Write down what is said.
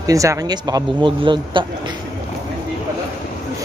Yun sa akin guys, baka bumaglag ta.